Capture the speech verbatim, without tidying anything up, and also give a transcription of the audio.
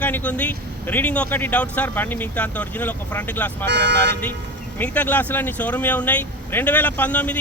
ఉంది. రీడింగ్ ఒకటి doubt sir. బండి మిగతా అంత ఒరిజినల్. ఒక ఫ్రంట్ గ్లాస్ మాత్రమే మారింది. మిగతా గ్లాసులన్నీ షోరూమే ఉన్నాయి. రెండు వేల పంతొమ్మిది.